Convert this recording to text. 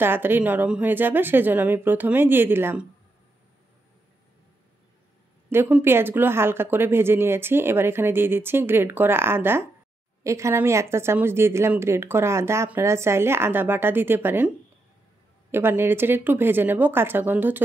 তাড়াতাড়ি নরম হয়ে যাবে, সেজন্য আমি প্রথমেই দিয়ে দিলাম। দেখুন পেঁয়াজগুলো হালকা করে ভেজে নিয়েছি। এবার এখানে দিয়ে দিচ্ছি গ্রেট করা আদা। এখানে আমি 1 চা চামচ দিয়ে দিলাম গ্রেট করা আদা, আপনারা চাইলে আদা বাটা দিতে পারেন। এবার নেড়েচেড়ে একটু ভেজে নেব, কাঁচা গন্ধ।